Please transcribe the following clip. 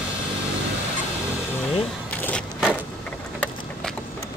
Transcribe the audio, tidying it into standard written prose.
Okay.